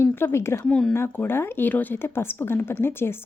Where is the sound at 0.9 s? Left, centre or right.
Left.